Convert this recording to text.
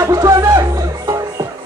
Twende.